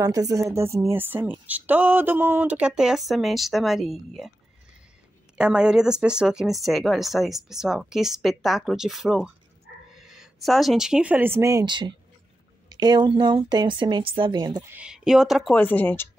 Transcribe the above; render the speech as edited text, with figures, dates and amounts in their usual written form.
Plantas das minhas sementes. Todo mundo quer ter a semente da Maria. A maioria das pessoas que me seguem, olha só isso, pessoal. Que espetáculo de flor. Só, gente, que infelizmente eu não tenho sementes à venda. E outra coisa, gente,